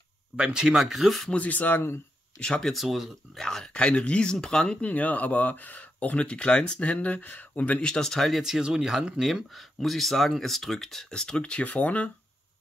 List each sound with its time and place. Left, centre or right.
0.4 s speech: centre
1.3 s speech: left
2.3 s speech: centre
2.7 s speech: centre
3.3 s speech: centre
3.7 s speech: left
4.8 s speech: left
7.8 s speech: centre
8.4 s speech: centre
11.6 s speech: left